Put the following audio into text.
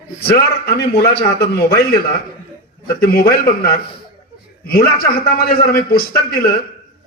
जर आम्ही मुलाच्या हातात मोबाईल दिला तर ते मोबाईल बघणार. मुलाच्या हातामध्ये जर आम्ही पुस्तक दिलं.